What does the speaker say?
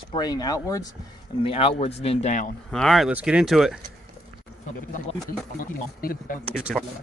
Spraying outwards and the outwards then down. All right, let's get into it.